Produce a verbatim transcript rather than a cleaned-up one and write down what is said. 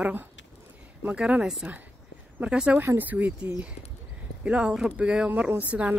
Ma garanaysaa? Markaasaa waxaan isweydiiyey, Ilaahu Rabbigayo, mar uun sidaa.